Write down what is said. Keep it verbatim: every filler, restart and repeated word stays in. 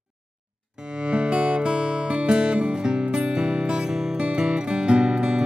(no speech)